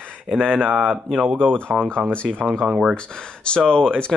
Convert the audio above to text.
And then, you know, we'll go with Hong Kong. Let's see if Hong Kong works. So it's going